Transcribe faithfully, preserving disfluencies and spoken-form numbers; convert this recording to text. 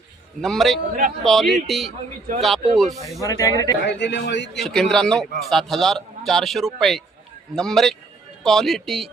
Number एक quality कापूस. शेतकरी मित्रांनो, सात हजार चारशे रुपये, नंबर एक क्वालिटी.